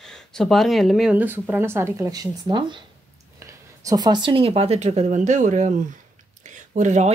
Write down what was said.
So பாருங்கள், எல்லாமே வந்து சூப்பரான சாரீ கலெக்ஷன்ஸ் தான். ஸோ ஃபஸ்ட்டு நீங்கள் பார்த்துட்ருக்கிறது வந்து ஒரு ராயல்.